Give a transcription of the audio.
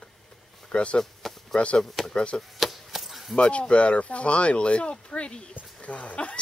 Aggressive, aggressive, aggressive. Much better. Finally. So pretty. God.